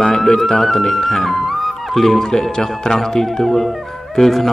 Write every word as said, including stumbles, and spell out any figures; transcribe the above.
បាយដូចតទៅនេះថា ភ្លៀងធ្លាក់ចុះត្រង់ទីទួល គឺក្នុង។